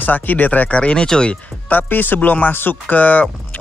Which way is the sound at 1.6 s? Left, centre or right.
Left.